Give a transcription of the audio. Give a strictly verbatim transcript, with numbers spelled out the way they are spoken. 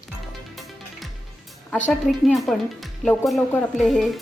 अशा ट्रिकने आपण लवकर लवकर आपले हे.